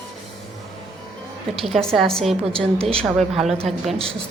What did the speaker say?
তো ঠিক আছে, আজ এই পর্যন্তই। সবাই ভালো থাকবেন, সুস্থ।